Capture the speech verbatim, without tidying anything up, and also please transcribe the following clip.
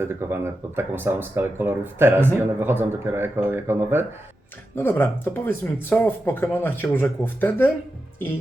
Dedykowane pod taką samą skalę kolorów teraz Mhm. i one wychodzą dopiero jako, jako nowe. No dobra, to powiedz mi, co w Pokemonach cię urzekło wtedy i